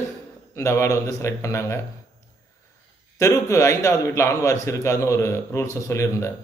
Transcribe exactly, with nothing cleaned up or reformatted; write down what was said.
இந்த அவார்டை வந்து செலக்ட் பண்ணாங்க. தெருவுக்கு ஐந்தாவது வீட்டில் ஆண் வாரிசு இருக்காதுன்னு ஒரு ரூல்ஸை சொல்லியிருந்தேன்.